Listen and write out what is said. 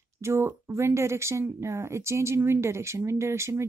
जो wind direction, change in wind direction, wind direction में।